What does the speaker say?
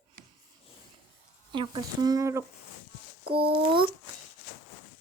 이렇게 손으로 꾹.